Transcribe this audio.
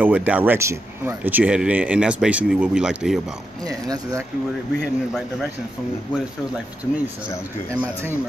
What direction that you're headed in, and that's basically what we like to hear about. Yeah, and that's exactly what we're heading in the right direction from what it feels like to me. So, Sounds good. And my team.